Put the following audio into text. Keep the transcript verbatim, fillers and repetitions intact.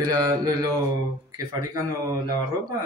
De, la- de los que fabrican los lavarropas.